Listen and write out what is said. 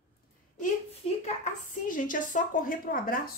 E fica assim, gente, é só correr pro abraço.